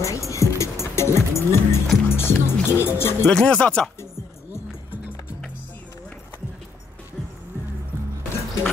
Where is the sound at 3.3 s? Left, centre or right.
Centre.